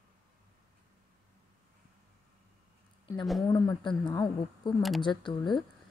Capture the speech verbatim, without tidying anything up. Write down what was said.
இந்த மூணு மட்டும்தான், உப்பு, மஞ்சத்தூள்.